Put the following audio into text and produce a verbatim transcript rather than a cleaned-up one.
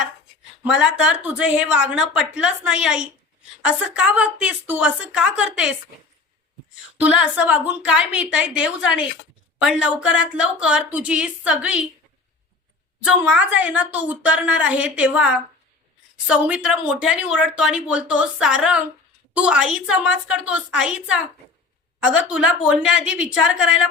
मला तर तुझे हे वागणं पटलंच नाही आई. असं का वागतेस तू? असं का करतेस? तुला असं वागून काय मिळतंय देव जाणे, पण लवकरात लवकर तुझी सगळी जो माज आहे ना तो उतरणार आहे. तेव्हा सौमित्र मोठ्याने ओरडतो आणि बोलतो, सारंग, तू आईचा माज करतोस, आईचा? अगं, तुला बोलण्याआधी विचार करायला.